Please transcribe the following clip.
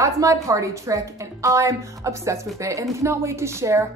That's my party trick, and I'm obsessed with it and cannot wait to share.